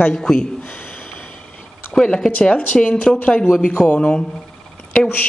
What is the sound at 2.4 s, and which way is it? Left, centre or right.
A woman's voice, left.